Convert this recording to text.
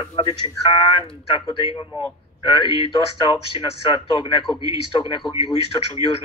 Vladičin Han, tako da imamo i dosta opština sa tog nekog, iz tog nekog jugoistočnog, južnog.